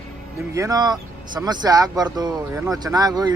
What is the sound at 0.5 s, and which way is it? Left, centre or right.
Speech, centre.